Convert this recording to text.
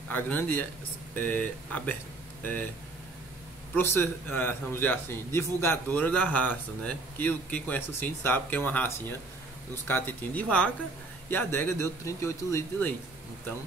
A grande vamos dizer assim, divulgadora da raça, né? Que quem conhece o Sind sabe que é uma racinha, uns catitinhos de vaca, e a adega deu 38 litros de leite. Então,